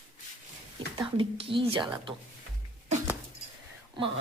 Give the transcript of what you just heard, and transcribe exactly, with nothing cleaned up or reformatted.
তাহলে কি জ্বালাতো মা।